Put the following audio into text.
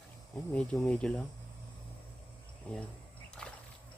Ay, medyo medyo lang. Ayan.